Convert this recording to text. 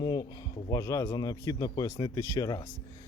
Вважаю за необхідне пояснити ще раз.